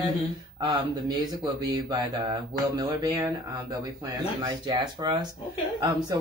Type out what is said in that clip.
The music will be by the Will Miller Band. They'll be playing some nice jazz for us. Okay. So.